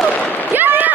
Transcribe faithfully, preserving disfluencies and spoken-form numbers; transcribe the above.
Ja,